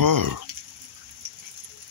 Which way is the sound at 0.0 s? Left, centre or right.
Right.